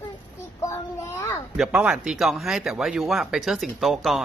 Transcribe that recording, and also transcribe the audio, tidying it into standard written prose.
ตีกลองแล้ว เดี๋ยวป้าหวานตีกลองให้แต่ว่ายูว่าไปเชิดสิงโตก่อน